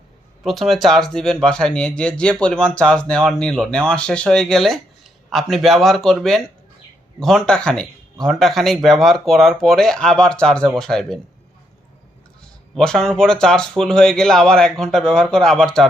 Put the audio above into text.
প্রথমে চার্জ দিবেন বাসায় নিয়ে, যে যে পরিমাণ চার্জ নেওয়ার নিল, নেওয়া শেষ হয়ে গেলে আপনি ব্যবহার করবেন ঘন্টাখানেক। ঘন্টাখানেক ব্যবহার করার পরে আবার চার্জে বসাইবেন। বসানোর পরে চার্জ ফুল হয়ে গেলে আবার 1 ঘন্টা ব্যবহার করে আবার চার্জ।